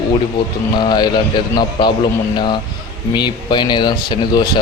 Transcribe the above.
ఊడిపోతున్నా, ఇలాంటి ఏదైనా ప్రాబ్లం ఉన్నా, మీ పైన ఏదైనా శనిదోష.